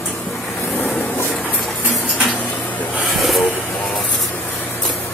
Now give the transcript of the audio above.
A little bit more.